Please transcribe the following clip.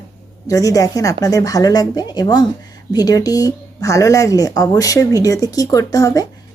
যদি দেখেন আপনাদের ভালো লাগবে, এবং ভিডিওটি ভালো লাগলে অবশ্যই ভিডিওতে কি করতে হবে?